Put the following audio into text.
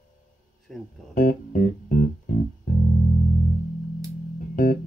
センターで。